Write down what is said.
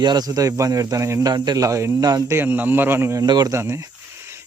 ఇవాళ సుతా ఇబ్బంది పెడతాను. ఎండ అంటే నంబర్ 1 ఎండ కొడుతుంది.